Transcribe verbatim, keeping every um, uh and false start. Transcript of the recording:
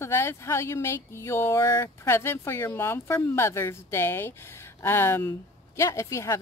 So that is how you make your present for your mom for Mother's Day. Um, yeah, if you have